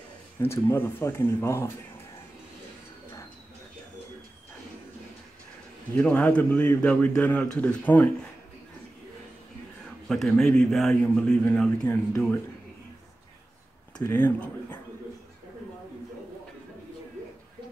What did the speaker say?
Into motherfucking evolving. You don't have to believe that we've done it up to this point, but there may be value in believing that we can do it to the end point.